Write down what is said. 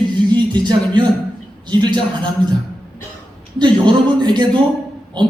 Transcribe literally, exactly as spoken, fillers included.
유익이 되지 않으면 일을 잘 안 합니다. 근데 여러분에게도.